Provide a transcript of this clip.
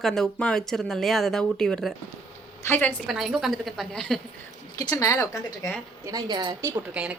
அந்த உப்புமா வச்சுருந்தேன் இல்லையா, அதை தான் ஊட்டி விடுறேன். ஹாய் ஃப்ரெண்ட்ஸ், இப்போ நான் எங்கே உட்காந்துட்டு இருக்கேன் பாருங்க. கிச்சன் மேலே உட்காந்துட்டு இருக்கேன். ஏன்னா இங்கே டீ போட்டிருக்கேன் எனக்கு.